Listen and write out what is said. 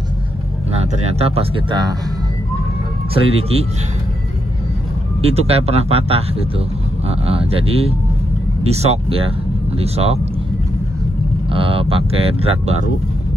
Nah, ternyata pas kita selidiki itu kayak pernah patah gitu. Jadi disok ya, disok pakai drat baru.